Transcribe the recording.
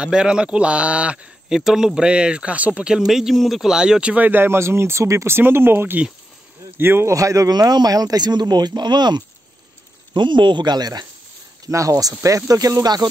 Beirando acolá, entrou no brejo, caçou por aquele meio de mundo acolá. E eu tive a ideia, mais um menino, de subir por cima do morro aqui. E o Raidogo, não, mas ela não tá em cima do morro. Mas vamos. No morro, galera. Aqui na roça, perto daquele lugar que eu